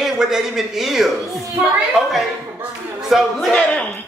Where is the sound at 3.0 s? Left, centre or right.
Centre.